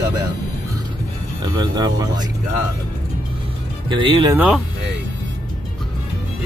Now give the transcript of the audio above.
Vean. Es verdad, parce. Oh my God. Increíble, ¿no? Hey.